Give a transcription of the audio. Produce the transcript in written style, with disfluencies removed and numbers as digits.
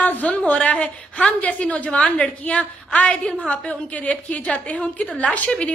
जुल्म हो रहा है। हम जैसी नौजवान लड़कियां आए दिन वहां पे उनके रेप किए जाते हैं, उनकी तो लाशें भी नहीं।